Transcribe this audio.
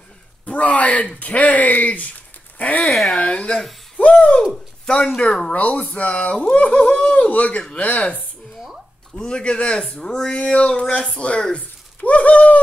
Brian Cage and woo, Thunder Rosa. Woo-hoo-hoo, look at this. Look at this. Real wrestlers. Woohoo!